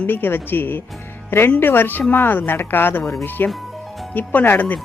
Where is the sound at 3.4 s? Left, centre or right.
Centre.